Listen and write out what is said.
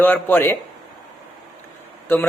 দেওয়ার পরে তোমরা।